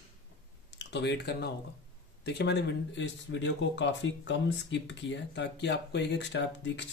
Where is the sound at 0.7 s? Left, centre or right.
Left.